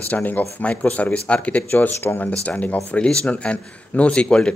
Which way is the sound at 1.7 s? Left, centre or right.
Left.